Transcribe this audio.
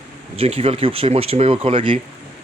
Dzięki wielkiej uprzejmości mojego kolegi.